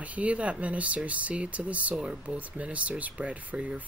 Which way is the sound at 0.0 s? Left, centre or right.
Centre.